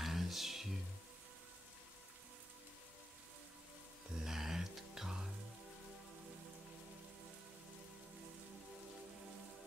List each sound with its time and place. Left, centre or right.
0.0 s music: centre
4.2 s music: centre